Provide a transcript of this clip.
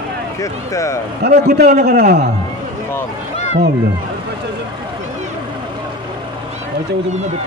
Ketdi. Qara, ko'tarildi, qara. Qoldi. Qoldi. O'zi bunda.